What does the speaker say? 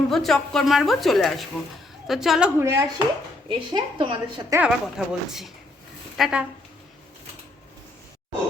ঘুরবো, চক্কর মারবো, চলে আসবো। তো চলো ঘুরে আসি, এসে তোমাদের সাথে আবার কথা বলছি। টাটা।